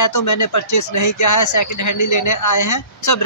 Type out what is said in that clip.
तो मैंने परचेस नहीं किया है, सेकंड हैंड ही लेने आए हैं।